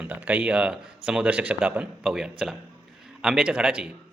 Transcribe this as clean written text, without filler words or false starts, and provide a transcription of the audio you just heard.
म्हणतात. काही समूहदर्शक शब्द आपण पाहूया. चला, आंब्याच्या झाडाची.